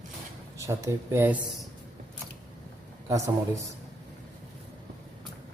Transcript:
সাথে পেঁয়াজ, কাঁচামরিচ।